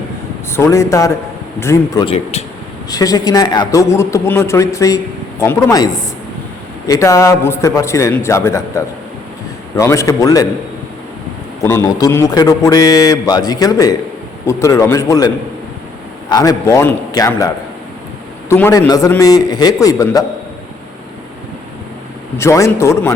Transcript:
শোলে তার dream project, শেষে কিনা এত গুরুত্বপূর্ণ চরিত্রেই কম্প্রোমাইজ, এটা বুঝতে পারছিলেন জাভেদ আক্তার। রমেশকে বললেন, কোনো নতুন মুখের ওপরে বাজি খেলবে? উত্তরে রমেশ বললেন, I am a born gambler, तुम्हारे नज़र में है कोई बंदा? জয়ন্তর।